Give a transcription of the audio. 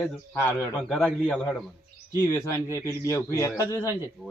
હારું હેડો. પણ ગરાક લઈ આલો હેડો મને. ચી વેચવાની છે? પેલી બે ઊભી એક જ વેચવાની છે.